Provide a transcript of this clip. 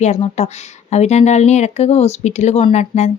ആയിരുന്നു കേട്ടോ. അവർ രണ്ടാളിനെ ഇടയ്ക്കൊക്കെ ഹോസ്പിറ്റലിൽ കൊണ്ടുപോയിട്ടുണ്ടായിരുന്നു.